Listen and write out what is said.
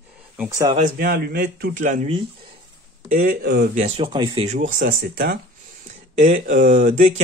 Donc ça reste bien allumé toute la nuit. Et bien sûr, quand il fait jour, ça s'éteint. Et dès qu'il